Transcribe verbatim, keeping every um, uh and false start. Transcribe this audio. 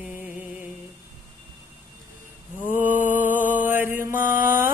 हो अरमा।